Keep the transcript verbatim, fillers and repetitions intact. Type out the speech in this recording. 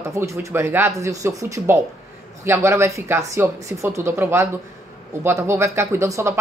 Botafogo de Futebol Regatas e o seu futebol. Porque agora vai ficar, se, se for tudo aprovado, o Botafogo vai ficar cuidando só da parte.